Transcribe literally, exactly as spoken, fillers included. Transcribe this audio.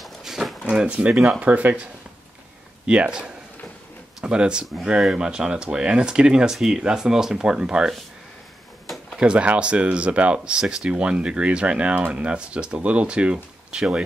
And it's maybe not perfect yet, but it's very much on its way. And it's giving us heat. That's the most important part, because the house is about sixty-one degrees right now, and that's just a little too chilly.